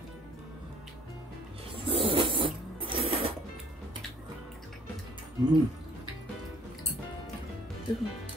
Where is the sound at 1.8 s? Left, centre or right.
Right.